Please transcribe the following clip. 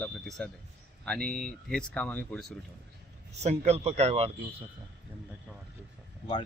प्रतिसाद आहे आणि हेच काम आम्ही पुढे सुरू ठेवणार. संकल्प काय वाढदिवसाचा, यंदाच्या वाढदिवसाचा?